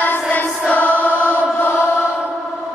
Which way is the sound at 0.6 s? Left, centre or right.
Left.